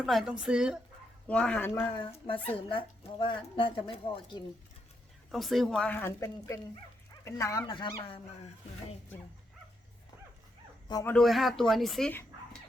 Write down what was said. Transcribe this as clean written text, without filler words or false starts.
หน่อยต้องซื้อหัวอาหารมาเสริมแล้วเพราะว่าน่าจะไม่พอกิน ต้องซื้อหัวอาหารเป็นน้ำนะคะ มาให้กิน ออกมาดูห้าตัวนี่สิ